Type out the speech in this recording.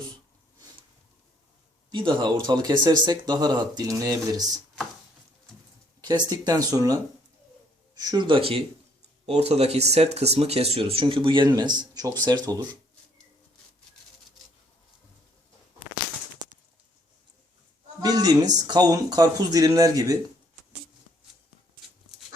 Bir daha ortalı kesersek daha rahat dilimleyebiliriz. Kestikten sonra şuradaki ortadaki sert kısmı kesiyoruz. Çünkü bu yenmez. Çok sert olur. Bildiğimiz kavun, karpuz dilimler gibi.